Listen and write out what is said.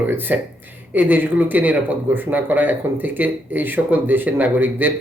রয়েছে। এই দেশগুলোকে নিরাপদ ঘোষণা করা এখন থেকে এই সকল দেশের নাগরিকদের।